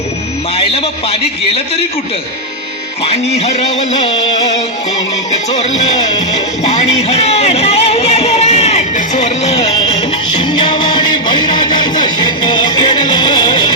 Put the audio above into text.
मायला मग पाणी गेलं तरी कुठं? पाणी हरवलं, कोणी ते चोरलं, पाणी हरवलं, कोणी ते चोरलं. शिंगावाडी बळीराजाचं शेत पेरलं.